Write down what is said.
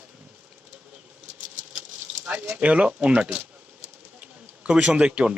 এ হলো ওড়নাটি, খুবই সুন্দর একটি ওড়না।